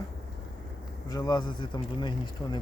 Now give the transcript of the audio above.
Вже лазити там до них ніхто не.